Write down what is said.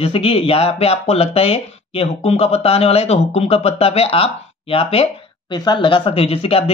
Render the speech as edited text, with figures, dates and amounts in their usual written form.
जैसे कि यहाँ पे आपको लगता है कि हुकुम का पत्ता आने वाला है तो हुकुम का पत्ता पे आप यहाँ पे पैसा लगा सकते हो। जैसे कि आप।